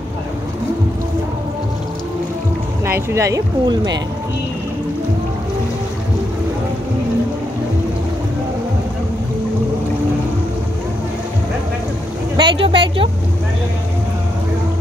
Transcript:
नाइशू जा रही है पूल में। बैठ जाओ बैठ जाओ।